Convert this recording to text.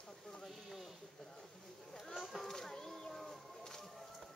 札幌がいいよって言ったら。その方がいいよって。